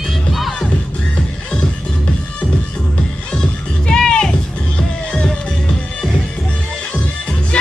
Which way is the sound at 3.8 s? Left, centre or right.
Centre.